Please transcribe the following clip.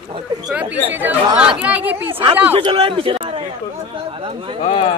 थोड़ा पीछे जाओ, आगे आएगी, पीछे जाओ। पीछे चलो, पीछे।